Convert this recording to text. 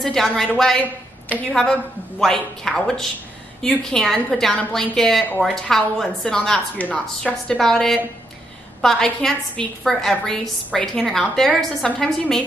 Sit down right away. If you have a white couch, you can put down a blanket or a towel and sit on that so you're not stressed about it. But I can't speak for every spray tanner out there, so sometimes you may